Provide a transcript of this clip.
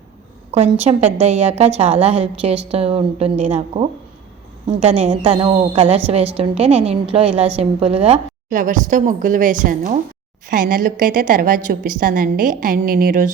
కొంచెం పెద్ద అయ్యాక చాలా హెల్ప్ చేస్తూ ఉంటుంది నాకు. ఇంకా నేను తను కలర్స్ వేస్తుంటే నేను ఇంట్లో ఇలా సింపుల్గా ఫ్లవర్స్తో ముగ్గులు వేశాను. ఫైనల్ లుక్ అయితే తర్వాత చూపిస్తానండి. అండ్ నేను ఈరోజు